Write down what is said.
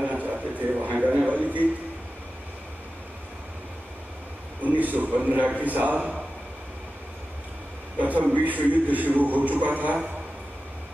चाहते थे वहां जाने वाली थी। 1915 की साल प्रथम विश्व युद्ध शुरू हो चुका था।